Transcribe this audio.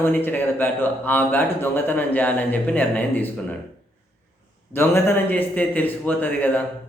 కొనిచ్చాడు కదా బ్యాటు, ఆ బ్యాటు దొంగతనం చేయాలని చెప్పి నిర్ణయం తీసుకున్నాడు. దొంగతనం చేస్తే తెలిసిపోతుంది కదా.